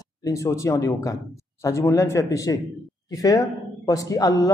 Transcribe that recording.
li'nn sorti andeor kad. Sa dimoun la inn fer pese. Kifer? Parski Allah